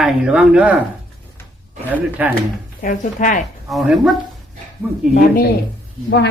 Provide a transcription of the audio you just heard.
ายระวังเด้อ แถวสุดท้ายเนี่ย แถวสุดท้าย เอาให้หมด มึงสิหนี บาดนี้ บ่